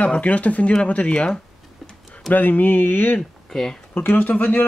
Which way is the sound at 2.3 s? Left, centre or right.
Left.